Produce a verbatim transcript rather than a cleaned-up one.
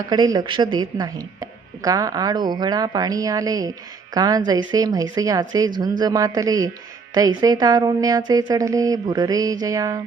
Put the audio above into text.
कडे लक्ष देत नाही. का आडओहळा पाणी आले, का जैसे म्हैसयाचे झुंज मातले, तैसे तारुण्याचे चढले भुररे जया.